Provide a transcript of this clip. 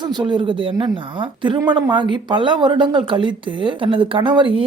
சொல்லியிருக்கிறது என்னன்னா, திருமணமாகி பல வருடங்கள் கழித்து தனது கணவர்